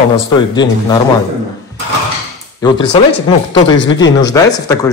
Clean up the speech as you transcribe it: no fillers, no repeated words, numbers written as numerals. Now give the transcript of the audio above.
Она стоит денег нормально. И вот представляете, ну, кто-то из людей нуждается в такой